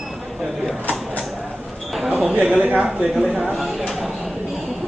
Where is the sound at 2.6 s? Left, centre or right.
Right.